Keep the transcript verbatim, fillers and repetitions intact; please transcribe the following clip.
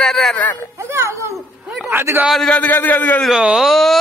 అదిగో అదిగో అదిగో అదిగో అదిగో అదిగో.